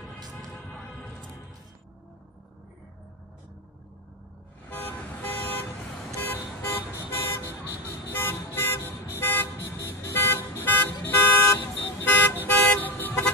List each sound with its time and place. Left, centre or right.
0.3 s music: centre
4.6 s vehicle: left
8.1 s toot: left